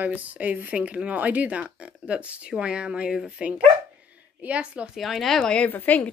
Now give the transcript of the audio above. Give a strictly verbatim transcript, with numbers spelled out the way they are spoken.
I was overthinking a lot. I do that. That's who I am. I overthink. Yes, Lottie, I know. I overthink.